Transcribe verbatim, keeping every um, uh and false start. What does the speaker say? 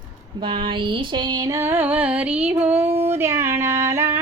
बाई शेनवरी होऊ द्याणाला.